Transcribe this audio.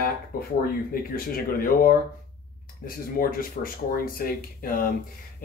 Before you make your decision to go to the OR. This is more just for scoring sake.